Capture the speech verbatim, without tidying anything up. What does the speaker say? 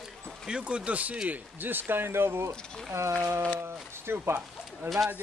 You could see this kind of uh, stupa, large.